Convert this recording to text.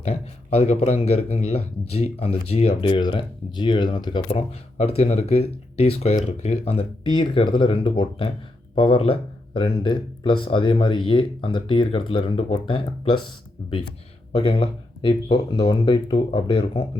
அதுக்கப்புறம் இங்கே இருக்குங்களா ஜி, அந்த ஜி அப்படியே எழுதுகிறேன். ஜி எழுதுனதுக்கப்புறம் அடுத்து என்ன இருக்குது? டி ஸ்கொயர் இருக்குது. அந்த டி இருக்கிற இடத்துல ரெண்டு போட்டேன். பவரில் ரெண்டு ப்ளஸ் அதே மாதிரி ஏ, அந்த டி இருக்கிற இடத்துல ரெண்டு போட்டேன், ப்ளஸ் பி. ஓகேங்களா? இப்போது இந்த 1/2 அப்படியே இருக்கும்.